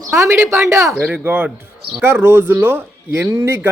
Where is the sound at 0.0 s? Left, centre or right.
Right.